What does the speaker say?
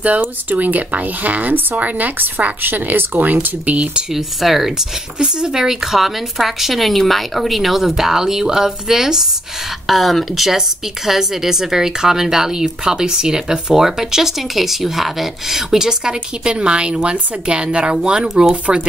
Those doing it by hand. So our next fraction is going to be 2/3. This is a very common fraction, and you might already know the value of this. Just because it is a very common value, you've probably seen it before, but just in case you haven't, we just got to keep in mind once again that our one rule for